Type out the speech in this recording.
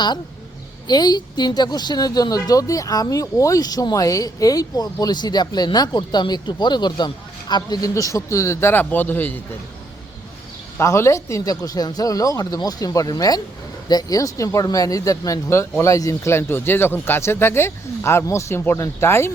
আর এই তিনটা কোশ্চেনের জন্য যদি আমি ওই সময়ে এই পলিসিটা অ্যাপ্লাই না করতাম, একটু পরে করতাম, আপনি কিন্তু শত্রুদের দ্বারা বধ হয়ে যেতেন। তাহলে তিনটা কোশ্চেন অ্যান্সার হলো, what the most important man? The most important man is that man always inclined to, যে যখন কাছে থাকে, আর most important time.